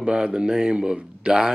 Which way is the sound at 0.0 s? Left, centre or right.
Centre.